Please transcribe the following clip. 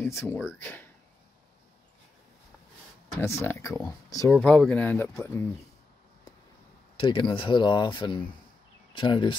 Needs some work. That's not cool. So we're probably going to end up taking this hood off and trying to do